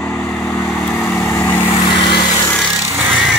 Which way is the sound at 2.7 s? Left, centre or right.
Right.